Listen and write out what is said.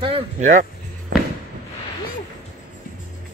Yep.